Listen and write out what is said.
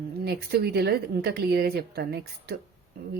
Next వీడియోలో ఇంకా క్లియర్గా చెప్తాను. నెక్స్ట్.